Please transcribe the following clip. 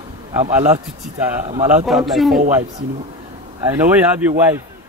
I'm allowed to cheat. I'm allowed to have like four wives. I know when you have a wife,